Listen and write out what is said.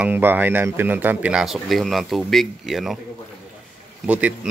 Ang bahay namin pinuntahan, pinasok din ng tubig, yan o. Butit.